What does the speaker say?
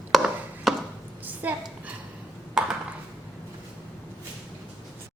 แซ่บ